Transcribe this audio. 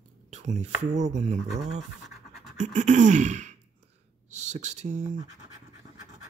24, one number off. 16.